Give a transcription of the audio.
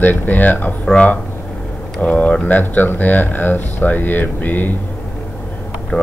देखते हैं अफरा और नेक्स्ट चलते हैं SIAB।